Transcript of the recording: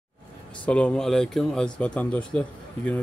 Assalomu alaykum, aziz vatandoshlar.